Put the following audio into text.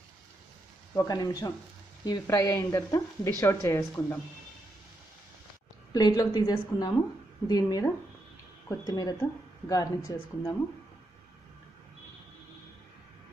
ఒక నిమిషం ఇవి ఫ్రై అయిన తర్వాత డిష్ అవుట్ చేసుకుందాం. ప్లేట్లోకి తీసేసుకుందాము. దీని మీద కొత్తిమీరతో గార్నిష్ చేసుకుందాము.